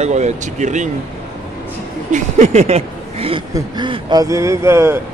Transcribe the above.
Juego de chiquirrín. Así dice.